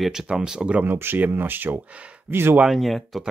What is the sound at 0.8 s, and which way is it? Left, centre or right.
Speech, right.